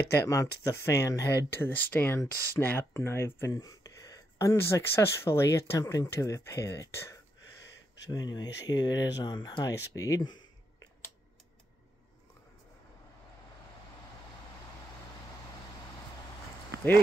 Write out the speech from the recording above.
That mounts the fan head to the stand snapped, and I've been unsuccessfully attempting to repair it. So anyways, here it is on high speed. Very